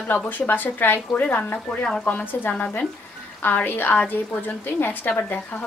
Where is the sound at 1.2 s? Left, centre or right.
Left.